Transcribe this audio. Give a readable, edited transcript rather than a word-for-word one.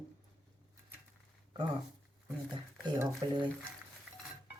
ก็เนี่ยจ้ะเทออกไปเลย